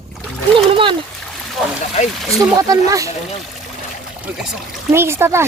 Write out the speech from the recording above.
Ano mo naman? Gusto mo katal na. May isda ta.